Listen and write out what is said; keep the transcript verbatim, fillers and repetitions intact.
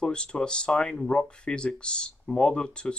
Is to assign rock physics model to.